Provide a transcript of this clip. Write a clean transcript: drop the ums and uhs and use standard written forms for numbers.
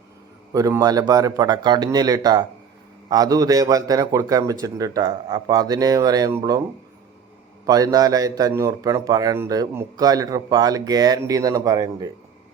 ഒരു മലബാറി പട കടിഞ്ഞലിട്ടാ, അതും ഇതേപോലെ തന്നെ കൊടുക്കാൻ വെച്ചിട്ടുണ്ട് കേട്ടാ. അപ്പോൾ അതിന് പറയുമ്പോഴും 14,500 റുപ്യാണ് പറയുന്നത്. 3/4 ലിറ്റർ പാൽ ഗ്യാരണ്ടി എന്നാണ് പറയുന്നത്.